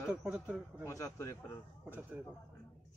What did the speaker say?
75 75 acre. 75 acre.